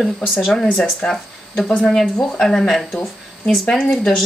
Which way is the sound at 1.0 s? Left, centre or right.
Centre.